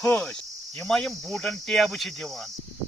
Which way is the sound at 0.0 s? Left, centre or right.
Centre.